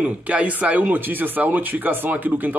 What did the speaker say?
Que aí saiu notícia, saiu notificação aqui do Quintal.